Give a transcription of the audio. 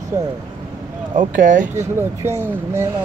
Sir. Okay. Just a little change, man.